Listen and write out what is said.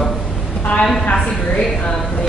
Hi, I'm Cassie Drury from the